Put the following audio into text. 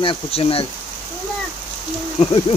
Kuchemel.